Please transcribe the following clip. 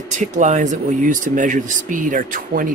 The tick lines that we'll use to measure the speed are 20